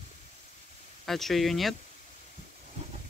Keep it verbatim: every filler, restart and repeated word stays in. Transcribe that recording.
А че, ее нет?